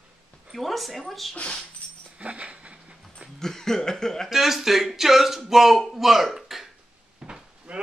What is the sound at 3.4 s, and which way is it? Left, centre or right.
Chuckle, centre.